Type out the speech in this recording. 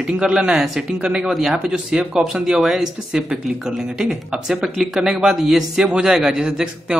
Setting कर लेना है। सेटिंग करने के बाद यहाँ पे जो सेव का ऑप्शन दिया हुआ है इस पे सेव पे क्लिक कर लेंगे, ठीक है। अब सेव पे क्लिक करने के बाद ये सेव हो जाएगा, जैसे देख सकते हैं।